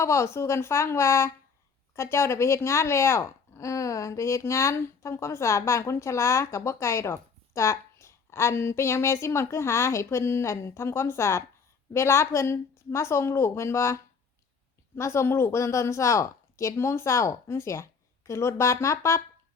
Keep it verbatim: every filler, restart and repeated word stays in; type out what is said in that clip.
เว้าสู่กันฟังว่า เขาเจ้าได้ไปเฮ็ดงานแล้ว เออไปเฮ็ดงานทำความสะอาดบ้านคนชราก็บ่ไกลดอกกะ อันเป็นหยังแม่ซิมอนคือหาให้เพิ่นอันทำความสะอาด เวลาเพิ่นมาส่งลูกแม่นบ่ มาส่งลูกเพิ่นตอนเช้าเจ็ดโมงเช้าจั่งซี้ขึ้นรถบัสมาปั๊บ